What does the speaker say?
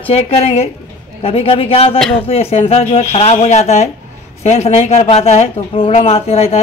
Check करेंगे। कभी कभी क्या होता है दोस्तों, ये सेंसर जो है ख़राब हो जाता है, सेंस नहीं कर पाता है, तो प्रॉब्लम आते रहता है।